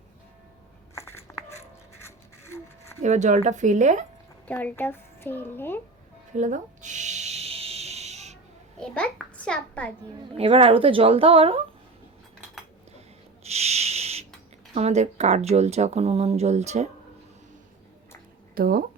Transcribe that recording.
এবার জলটা ফেলে, জলটা ফেলে ফেলে দাও। এবার চাপা দিয়ে দেবো। এবার আরোতে জল দাও আরো। আমাদের কাঠ জ্বলছে এখন, উনুন জ্বলছে। তো।